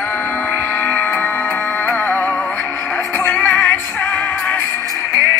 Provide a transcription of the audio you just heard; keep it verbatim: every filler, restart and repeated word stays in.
I've put my trust.